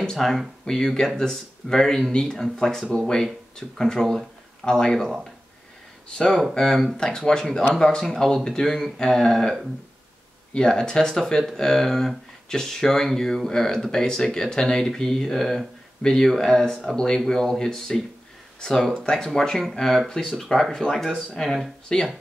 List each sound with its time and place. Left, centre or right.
0.0 s speech: centre
6.1 s speech: centre